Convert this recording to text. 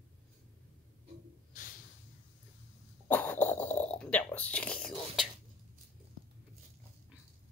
Oh, that was cute.